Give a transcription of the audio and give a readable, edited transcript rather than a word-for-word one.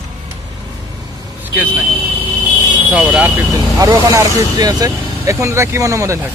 Scratch নাই। চাব পাৰে R15। আৰু এখন R15 আছে। এখন এটা কিমানৰ মডেল হয়?